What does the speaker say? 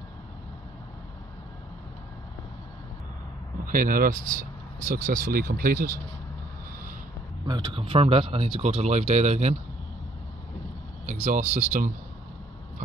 Okay, now that's successfully completed. Now to confirm that, I need to go to live data again. Exhaust system.